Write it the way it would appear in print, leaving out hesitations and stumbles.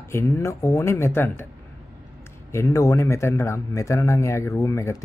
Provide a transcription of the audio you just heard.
එන්න ඕනේ මෙතනට. එන්න ඕනේ මෙතනට නම් මෙතන නම් එයාගේ රූම් එක.